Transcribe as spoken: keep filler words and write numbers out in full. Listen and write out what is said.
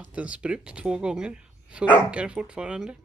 Vattensprut två gånger. Funkar fortfarande.